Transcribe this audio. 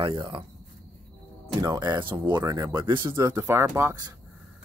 I you know, add some water in there. But this is the firebox.